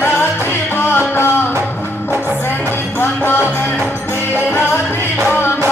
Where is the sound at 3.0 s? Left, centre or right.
Left.